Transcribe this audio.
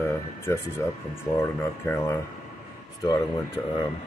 Jesse's up from Florida, North Carolina. His daughter went to